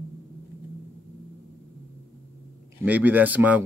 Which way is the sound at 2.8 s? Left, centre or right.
Centre.